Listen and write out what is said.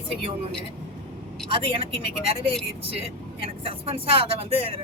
செய்யணும்னு. அது எனக்கு இன்னைக்கு நிறைவேறிடுச்சு. எனக்கு சஸ்பென்ஸாக அதை வந்து.